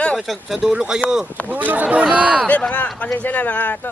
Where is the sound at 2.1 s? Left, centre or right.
Centre.